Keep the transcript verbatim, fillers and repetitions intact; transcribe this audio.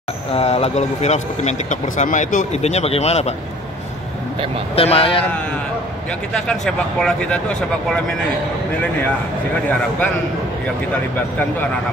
Lagu-lagu viral seperti main TikTok bersama itu idenya bagaimana, Pak? Tema. Temanya kan? Ya, ya kita kan sepak bola kita tuh sepak bola milenial, sehingga diharapkan yang kita libatkan tuh anak-anak.